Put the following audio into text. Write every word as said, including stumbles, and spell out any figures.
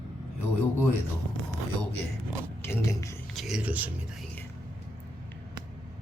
요 요거에도 어, 요게 굉장히 제일 좋습니다. 이게.